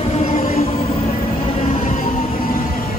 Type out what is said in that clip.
(no speech)